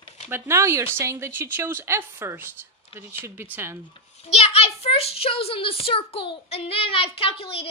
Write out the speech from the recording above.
But now you're saying that you chose F first, that it should be 10. Yeah, I first chosen the circle, and then I've calculated.